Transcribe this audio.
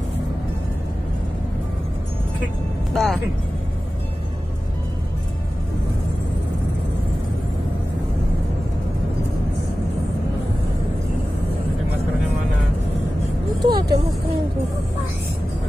Bah. Ini maskernya mana? Itu ada maskernya tuh.